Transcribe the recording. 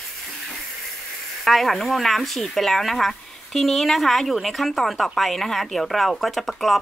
ได้ค่ะนุ่งเอาน้ำฉีดไปแล้วนะคะ ทีนี้นะคะอยู่ในขั้นตอนต่อไปนะคะ เดี๋ยวเราก็จะประกอบ